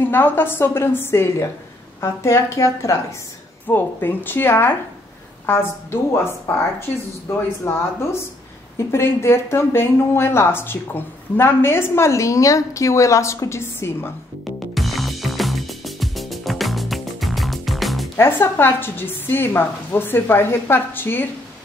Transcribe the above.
Final da sobrancelha até aqui atrás. Vou pentear as duas partes, os dois lados, e prender também num elástico, na mesma linha que o elástico de cima. Essa parte de cima você vai repartir